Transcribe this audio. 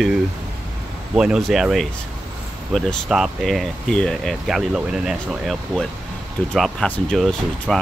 To Buenos Aires with a stop here at Galileo International Airport to drop passengers who